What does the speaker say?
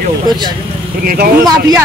कुछ। भूमाफिया।